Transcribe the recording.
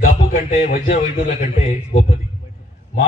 డబ్బు కంటే, వజ్ర వైడూర్ల కంటే గొప్పది.